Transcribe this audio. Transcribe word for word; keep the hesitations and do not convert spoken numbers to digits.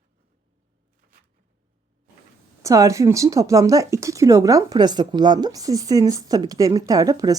Tarifim için toplamda iki kilogram pırasa kullandım. Siz istediğiniz tabii ki de miktarda pırasa.